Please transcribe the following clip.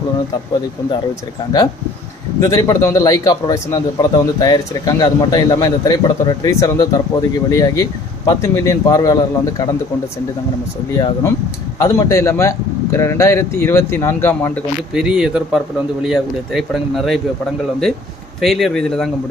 தற்போதைக்கு வந்து அறிவிச்சிருக்காங்க. இந்த திரைப்படத்தை வந்து லைக்கா ப்ரொடக்ஷன் அந்த படத்தை வந்து தயாரிச்சிருக்காங்க. அது மட்டும் இல்லாமல் இந்த திரைப்படத்தோட ட்ரீசர் வந்து தற்போதைக்கு வெளியாகி 10 மில்லியன் பார்வையாளர்களை வந்து கடந்து கொண்டு சென்று தாங்க நம்ம சொல்லி ஆகணும். அது மட்டும் இல்லாமல் 2024ஆம் ஆண்டுக்கு வந்து பெரிய எதிர்பார்ப்பில் வந்து வெளியாகக்கூடிய திரைப்படங்கள் நிறைய படங்கள் வந்து ஃபெயிலியர் ரீதியில் தாங்க.